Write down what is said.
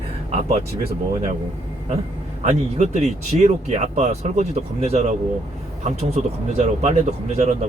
아빠 집에서 뭐하냐고. 어? 아니 이것들이 지혜롭게 아빠 설거지도 겁내 잘하고 방 청소도 겁내 잘하고 빨래도 겁내 잘한다고.